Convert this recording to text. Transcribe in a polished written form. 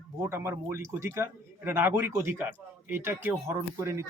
Vote আমার মৌলিক অধিকার, এটা নাগরিক অধিকার, এটা কেউ হরণ করে নিতে।